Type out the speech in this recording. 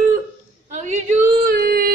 How you doing?